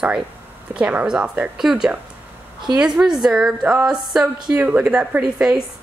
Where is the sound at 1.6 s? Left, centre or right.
Centre.